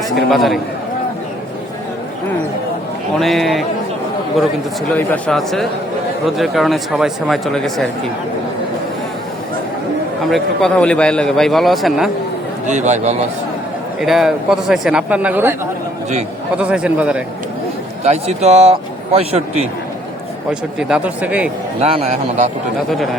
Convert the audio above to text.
আজকের বাজারে। অনেক গরু কিন্তু ছিল, এই পাশে আছে, রোদের কারণে সবাই সেমাই চলে গেছে আর কি। আমরা একটু কথা বলি ভাইয়ের লাগে। ভাই ভালো আছেন না? জি ভাই, ভালো আছি। এটা কত চাইছেন আপনার না গরু? জি। কত চাইছেন বাজারে? চাইছি তো 65। 65। দাঁত উঠছে কি? না না, এখনো দাঁত উঠে। দাঁত ওঠে না।